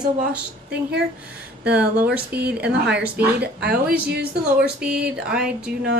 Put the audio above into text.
Wash thing here, the lower speed and the higher speed. I always use the lower speed. I do not.